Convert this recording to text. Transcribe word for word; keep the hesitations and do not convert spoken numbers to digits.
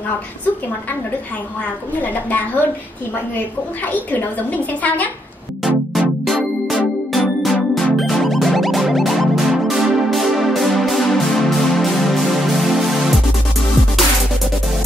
Ngọt, giúp cái món ăn nó được hài hòa cũng như là đậm đà hơn. Thì mọi người cũng hãy thử nấu giống mình xem sao nhé.